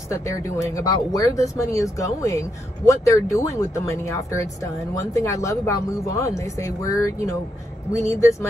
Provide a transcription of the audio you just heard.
That they're doing, about where this money is going, what they're doing with the money after it's done. One thing I love about MoveOn, they say we need this money.